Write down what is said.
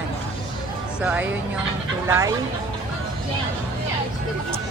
So, ayun yung tulay.